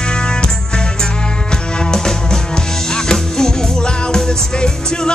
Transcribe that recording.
Like a fool, I went and stayed too long.